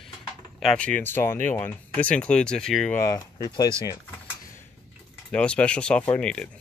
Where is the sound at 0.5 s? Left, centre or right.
Centre.